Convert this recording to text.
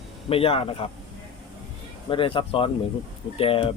ไม่ยากนะครับ ไม่ได้ซับซ้อนเหมือนกุญแจ